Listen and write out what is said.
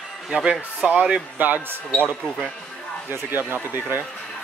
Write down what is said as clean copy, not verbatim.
यहाँ पे सारे बैग्स वाटरप्रूफ हैं, जैसे कि आप यहाँ पे देख रहे हैं।